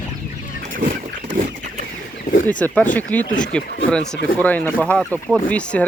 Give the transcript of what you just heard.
Дивіться, перші кліточки, в принципі, курей небагато, по 200 гривень.